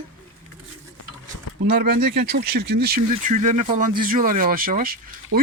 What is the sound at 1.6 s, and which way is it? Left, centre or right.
Speech, right.